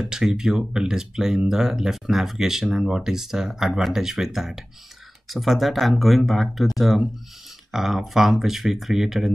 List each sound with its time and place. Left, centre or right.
0.0 s speech: centre